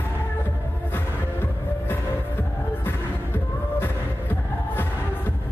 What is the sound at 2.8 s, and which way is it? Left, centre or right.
Music, left.